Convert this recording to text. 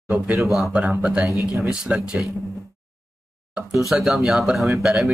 तो फिर वहां पर हम बताएंगे कि हमें स्लग चाहिए। अब दूसरा काम यहाँ पर हमें पैरामीटर।